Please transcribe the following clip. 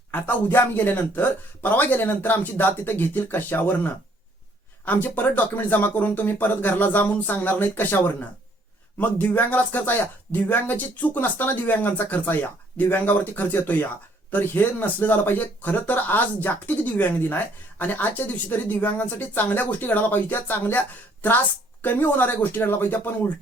आता उद्या आम्ही गेल्यानंतर, परवा गेल्यानंतर आमची दाद तिथे घेतील कशावरनं? आमचे परत डॉक्युमेंट जमा करून तुम्ही परत घरला जा म्हणून सांगणार नाहीत कशावरनं? मग दिव्यांगालाच खर्च आहे, दिव्यांगाची चूक नसताना दिव्यांगांचा खर्च आहे, या दिव्यांगावरती खर्च येतो या. तर हे नसलं झालं पाहिजे. खरं तर आज जागतिक दिव्यांग दिन आहे आणि आजच्या दिवशी तरी दिव्यांगांसाठी चांगल्या गोष्टी घडायला पाहिजे, त्या चांगल्या त्रास कमी होणाऱ्या गोष्टी घडायला पाहिजे, पण.